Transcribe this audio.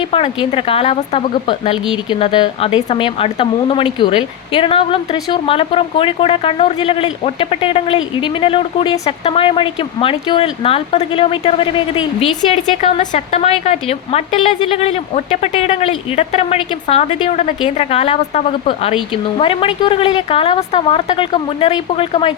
കേന്ദ്ര കാലാവസ്ഥാ വകുപ്പ് നൽകിയിരിക്കുന്നത്. അതേസമയം അടുത്ത 3 മണിക്കൂറിൽ എറണാകുളം, തൃശൂർ, മലപ്പുറം, കോഴിക്കോട്, കണ്ണൂർ ജില്ലകളിൽ ഒറ്റപ്പെട്ടയിടങ്ങളിൽ ഇടിമിന്നലോട് കൂടിയ ശക്തമായ മഴയ്ക്കും മണിക്കൂറിൽ 40 കിലോമീറ്റർ വരെ വേഗതയിൽ വീശിയടിച്ചേക്കാവുന്ന ശക്തമായ കാറ്റിനും മറ്റെല്ലാ ജില്ലകളിലും ഒറ്റപ്പെട്ടയിടങ്ങളിൽ ഇടത്തരം മഴയ്ക്കും സാധ്യതയുണ്ടെന്ന് കേന്ദ്ര കാലാവസ്ഥാ വകുപ്പ് അറിയിക്കുന്നു. വരും മണിക്കൂറുകളിലെ കാലാവസ്ഥാ വാർത്തകൾക്കും മുന്നറിയിപ്പുകൾക്കുമായി.